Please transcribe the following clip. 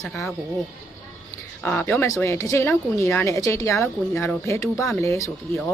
စကားကို ပြောမယ်ဆိုရင် တစ်ကြိမ်လောက်ကူညီတာနဲ့ အကြိမ် 100 လောက်ကူညီတာတော့ ဘယ်တူပါမလဲဆိုပြီးတော့။